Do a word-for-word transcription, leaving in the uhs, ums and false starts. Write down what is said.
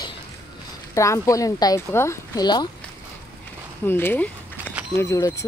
Trampoline టైప్గా ఇలా ఉంది, మీరు చూడొచ్చు.